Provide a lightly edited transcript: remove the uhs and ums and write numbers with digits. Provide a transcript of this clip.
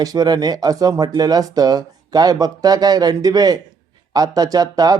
ऐश्वर्याने असं म्हटलेलं असतं, काय बघता काय रणदिवे, आत्ताच्या आत्ता.